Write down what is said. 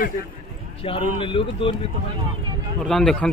ବର୍ତ୍ତମାନ ଦେଖନ୍ତୁ।